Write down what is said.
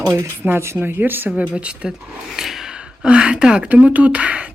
Ой, значно гірше, вибачте. Так, тому тут.